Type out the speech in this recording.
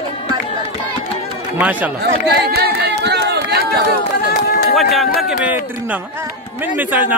Machallah. Waca nga kebe tirina. Men message na.